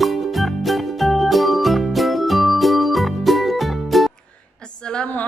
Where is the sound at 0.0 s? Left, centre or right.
Centre.